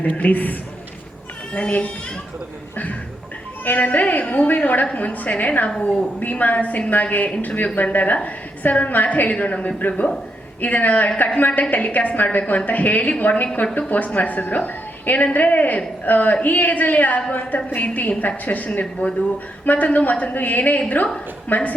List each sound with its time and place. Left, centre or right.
0.0 s a woman's voice: left
1.5 s a woman's voice: left
3.6 s a woman's voice: left